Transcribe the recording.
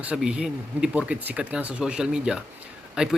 Sabihin, hindi porket sikat ka na sa social media, ay